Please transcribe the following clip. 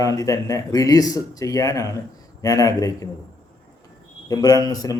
തീയതി തന്നെ റിലീസ് ചെയ്യാനാണ് ഞാൻ ആഗ്രഹിക്കുന്നത്. എമ്പുരാൻ എന്ന സിനിമ.